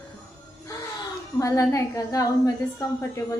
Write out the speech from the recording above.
मला नाही का गाऊनमध्येच कम्फर्टेबल.